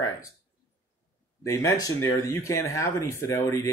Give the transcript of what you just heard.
Christ. They mentioned there that you can't have any fidelity to